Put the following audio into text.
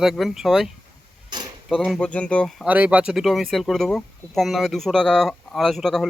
থাকবেন সবাই ততক্ষণ পর্যন্ত। আর এই বাচ্চা দুটো আমি সেল করে দেবো খুব কম দামে, 200 টাকা 250 টাকা হলে।